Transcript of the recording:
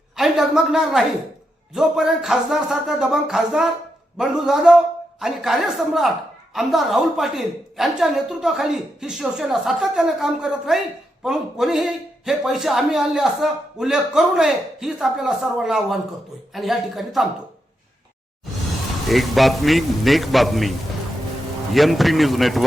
आणि डगमगणार नाही. जोपर्यंत खासदार सारखा दबंग खासदार बंडू जाधव आणि कार्यसम्राट आमदार राहुल पाटील यांच्या नेतृत्वाखाली ही शिवसेना सातत्याने काम करत राहील. पण कोणीही हे पैसे आम्ही आणले असं उल्लेख करू नये, हीच आपल्याला सर्वांना आव्हान करतोय आणि या ठिकाणी थांबतो. एक बातमी, नेक बातमी, M3 news network.